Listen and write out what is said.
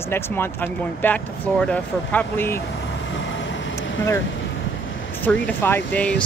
Next month I'm going back to Florida for probably another 3 to 5 days.